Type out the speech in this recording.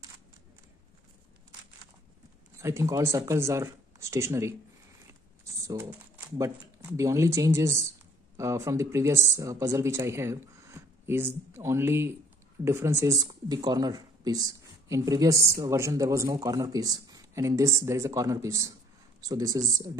I think all circles are stationary. So, but the only change is from the previous puzzle which I have is only difference is the corner piece. In previous version there was no corner piece, and in this there is a corner piece. So this is